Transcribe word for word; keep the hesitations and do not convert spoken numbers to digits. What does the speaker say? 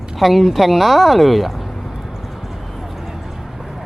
แทงแทงหน้าเลยอ่ะ